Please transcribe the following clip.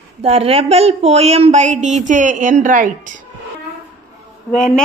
The Rebel Poem by D.J. Enright. When